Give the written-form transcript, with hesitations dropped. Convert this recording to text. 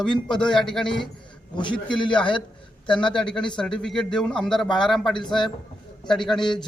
नवीन पदं या ठिकाणी घोषित केलेली आहेत. त्यांना त्या ठिकाणी सर्टिफिकेट देऊन आमदार बाळाराम पाटील साहेब या ठिकाणी.